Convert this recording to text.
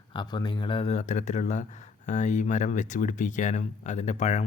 അപ്പോൾ നിങ്ങളത് അത്തരത്തിലുള്ള ഈ മരം വെച്ച് പിടിപ്പിക്കാനും അതിന്റെ പഴം.